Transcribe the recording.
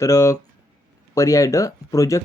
तर पर्याय ड, प्रोजेक्ट.